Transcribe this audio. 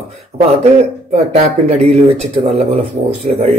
അപ്പോൾ അത് ടാപ്പിന്റെ അടിയിൽ വെച്ചിട്ട് നല്ലപോലെ ഫോഴ്സിൽ കഴുകുക.